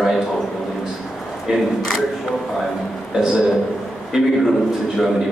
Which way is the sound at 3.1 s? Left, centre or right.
Centre.